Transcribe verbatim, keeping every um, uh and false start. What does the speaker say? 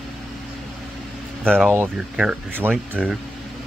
that all of your characters link to.